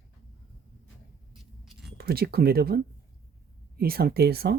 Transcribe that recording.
프루지크 매듭은 이 상태에서.